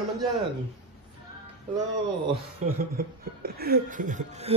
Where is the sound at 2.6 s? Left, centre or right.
Right.